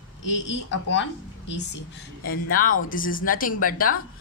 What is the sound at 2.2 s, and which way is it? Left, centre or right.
A woman's voice, left.